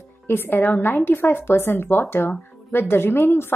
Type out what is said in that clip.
is around 95% water, with the remaining